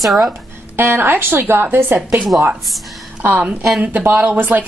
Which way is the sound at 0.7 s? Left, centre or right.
Right.